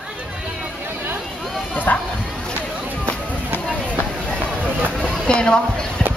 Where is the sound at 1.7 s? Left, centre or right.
Left.